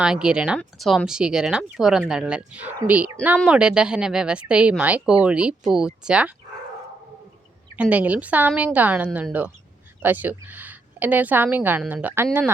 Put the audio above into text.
ആഗിരണം, സ്വാംശീകരണം, പുറന്തള്ളൽ. ബി. നമ്മുടെ ദഹന വ്യവസ്ഥയുമായി കോഴി, പൂച്ച എന്തെങ്കിലും സാമ്യം കാണുന്നുണ്ടോ? പശു എന്തെങ്കിലും സാമ്യം കാണുന്നുണ്ടോ?